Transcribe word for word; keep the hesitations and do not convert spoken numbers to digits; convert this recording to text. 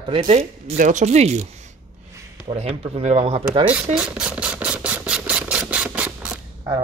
Apriete de los tornillos. Por ejemplo, primero vamos a apretar este. Ahora